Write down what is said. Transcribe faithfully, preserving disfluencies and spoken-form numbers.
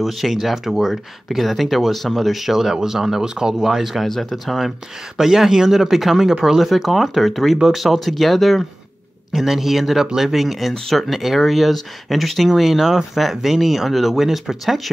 It was changed afterward because I think there was some other show that was on that was called Wise Guys at the time. But yeah, he ended up becoming a prolific author, three books altogether. And then he ended up living in certain areas. Interestingly enough, Fat Vinny, under the witness protection